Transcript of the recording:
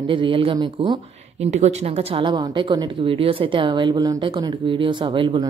రియల్గా మీకు ఇంటికి వచ్చినాక చాలా బాగుంటాయి. కొన్నిటికి వీడియోస్ అయితే అవైలబుల్ ఉంటాయి, కొన్నిటికి వీడియోస్ అవైలబుల్.